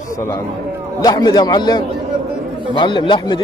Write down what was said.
الصلاة على النبي. لحمة دي يا معلم، معلم لحمة دي.